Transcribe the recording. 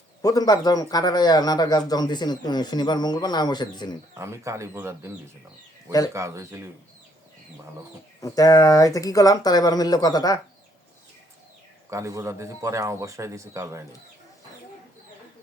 প্রথমবার যখন কাঁটার নাটার গাছ যখন দিয়েছেন, শনিবার মঙ্গলবার না অমাবস্যা দিয়েছেন? আমি কালী পূজার দিন দিয়েছিলাম, ওই কাজ হয়েছিল ভালো। তা এটা কি করলাম তাহলে এবার মিললো কথাটা। কালী পূজা দিয়েছি, পরে অমাবস্যায় দিয়েছি, কাজ হয়নি।